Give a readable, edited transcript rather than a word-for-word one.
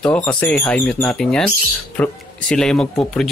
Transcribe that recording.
To kasi high mute natin yan. Sila yung magpo-produce.